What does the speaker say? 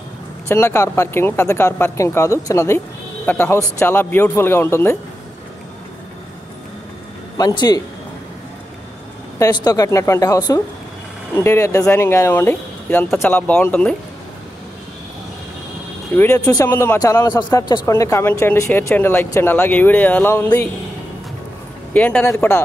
చిన్న car parking, పెద్ద car parking కాదు, చిన్నది. బట్ హౌస్ చాలా బ్యూటిఫుల్గా ఉంటుంది. మంచి టేస్ట్తో కట్టినటువంటి house. Interior designing కానివ్వండి, ఇదంతా చాలా బాగుంటుంది. ఈ వీడియో చూసే ముందు మా ఛానల్ని సబ్స్క్రైబ్ చేసుకోండి, కామెంట్ చేయండి, షేర్ చేయండి, లైక్ చేయండి. అలాగే ఈ వీడియో ఎలా ఉంది ఏంటనేది కూడా.